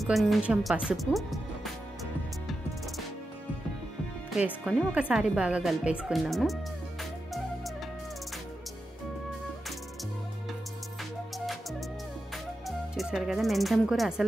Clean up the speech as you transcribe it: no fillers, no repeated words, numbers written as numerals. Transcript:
కొంచెం పసుపు వేసుకొని ఒకసారి బాగా కలిపేసుకుందాము. చూసారు కదా, మెంతం కూర అసలు